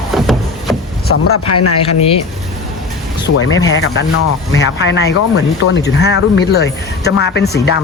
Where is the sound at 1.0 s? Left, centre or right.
Left.